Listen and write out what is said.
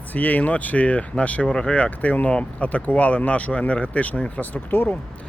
Цієї ночі наші вороги активно атакували нашу енергетичну інфраструктуру.